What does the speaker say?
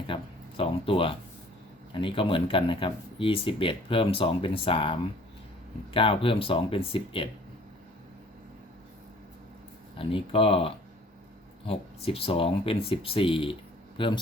นะครับ2ตัว อันนี้ก็เหมือนกันนะครับ 21 เพิ่ม 2 เป็น 3 9 เพิ่ม 2 เป็น 11 อันนี้ก็ 62 เป็น 14 เพิ่ม